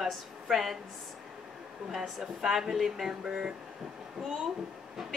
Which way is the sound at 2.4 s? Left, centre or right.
Centre.